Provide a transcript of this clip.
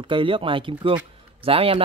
Cây liếc mài kim cương. Giá em.